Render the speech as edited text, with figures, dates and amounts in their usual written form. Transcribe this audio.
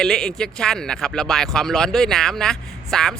Direct Injection นะครับระบายความร้อนด้วยน้ำนะ